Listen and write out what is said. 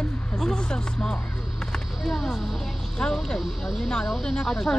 Because it's so small. Yeah. How old are you? Are you not old enough? I turned.